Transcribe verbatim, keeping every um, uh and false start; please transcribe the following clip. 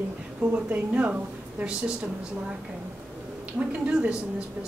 For what they know their system is lacking. We can do this in this business.